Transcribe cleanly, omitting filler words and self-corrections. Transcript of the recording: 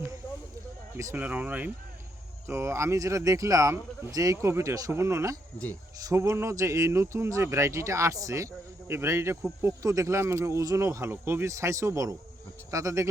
বিসমিল্লাহির রহমানির রহিম। তো আমি যেটা দেখলাম যে এই কপিটা সুবর্ণ না? জি। সুবর্ণ যে এই নতুন যে ভ্যারাইটিটা আসছে, এই ভ্যারাইটিটা খুব পোক্ত দেখলাম এবং ওজনও ভালো, কপির সাইজও বড়। তাতে দেখলাম।